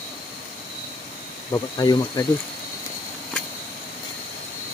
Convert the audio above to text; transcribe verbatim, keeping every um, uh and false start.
Baba tayo mga kadol.